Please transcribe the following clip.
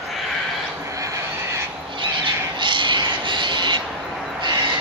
(no speech)